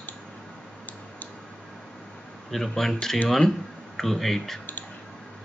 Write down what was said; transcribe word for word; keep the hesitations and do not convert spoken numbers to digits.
Zero point three one two eight.